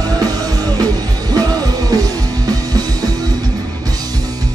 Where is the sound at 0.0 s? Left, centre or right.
Right.